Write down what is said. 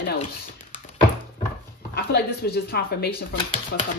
Else. I feel like this was just confirmation for some.